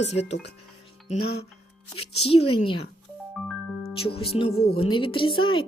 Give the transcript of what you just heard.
Розвиток, на втілення чогось нового. Не відрізайте.